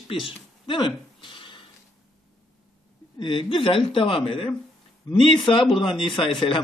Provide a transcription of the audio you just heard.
1. Değil mi? Güzel, devam edelim. Nisa, buradan Nisa'ya selam.